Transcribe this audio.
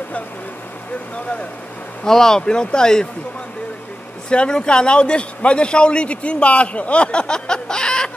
Olha lá, o Pinão tá aí, filho. Se inscreve no canal, vai deixar o link aqui embaixo.